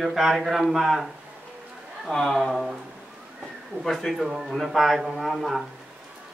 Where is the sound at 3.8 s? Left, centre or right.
Centre.